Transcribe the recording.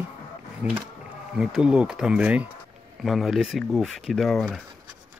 Muito louco também. Mano, olha esse Golf, que da hora.